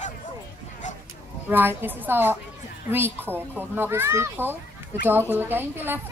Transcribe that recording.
Right, this is our recall called novice recall. The dog will again be left.